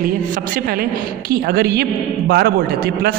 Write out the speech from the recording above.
लिए सबसे पहले कि अगर ये 12 वोल्ट है तो ये प्लस।